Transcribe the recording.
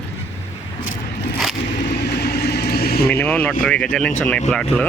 Minimum 120 గజాల నుంచి ఉన్నాయి ప్లాట్లు.